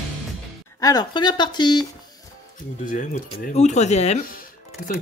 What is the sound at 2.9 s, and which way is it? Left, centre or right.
Speech, left.